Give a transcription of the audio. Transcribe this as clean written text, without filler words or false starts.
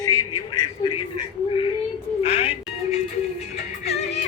She knew everything. And.